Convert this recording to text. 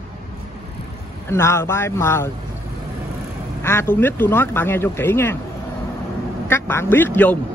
N3M Atunic, tôi nói các bạn nghe cho kỹ nha. Các bạn biết dùng.